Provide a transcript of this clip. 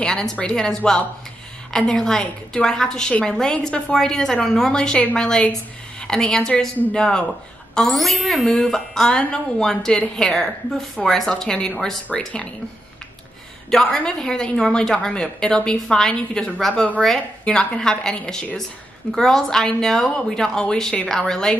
Tan and spray tan as well. And they're like, do I have to shave my legs before I do this? I don't normally shave my legs. And the answer is no. Only remove unwanted hair before self-tanning or spray tanning. Don't remove hair that you normally don't remove. It'll be fine. You can just rub over it. You're not gonna have any issues. Girls, I know we don't always shave our legs.